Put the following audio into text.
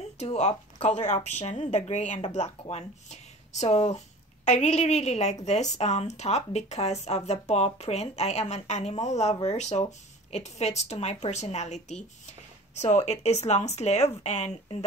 Two color option, the gray and the black one. So I really, really like this top because of the paw print. I am an animal lover, so it fits to my personality. So it is long sleeve, and in the